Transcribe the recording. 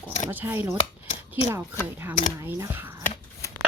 ก่อนว่าใช่รถที่เราเคยทำไหมนะคะ